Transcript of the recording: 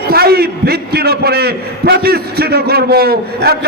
স্থায়ী ভিত্তির ওপরে প্রতিষ্ঠিত করব।